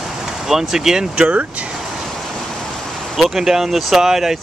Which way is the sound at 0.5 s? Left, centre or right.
Centre.